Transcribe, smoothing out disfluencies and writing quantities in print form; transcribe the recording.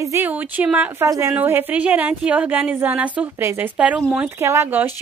E última, fazendo o refrigerante e organizando a surpresa. Espero muito que ela goste.